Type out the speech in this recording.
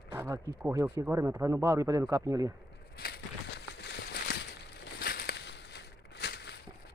Tava aqui, correu aqui agora mesmo. Tá fazendo barulho pra dentro do capim ali.